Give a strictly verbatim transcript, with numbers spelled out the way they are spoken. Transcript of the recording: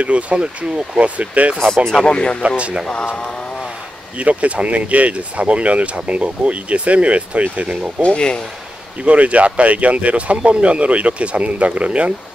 선을 쭉 그었을 때 사 번 면으로, 사 번 면으로 딱 지나가는 거죠. 아. 이렇게 잡는 게 이제 사 번 면을 잡은 거고 이게 semi western이 되는 거고 예. 이거를 이제 아까 얘기한 대로 삼 번 면으로 이렇게 잡는다 그러면.